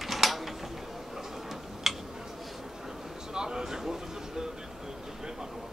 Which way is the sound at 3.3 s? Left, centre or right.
Centre.